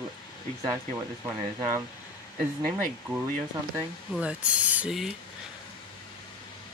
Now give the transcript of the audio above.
Exactly what this one is. Is his name like Ghoulie or something? Let's see.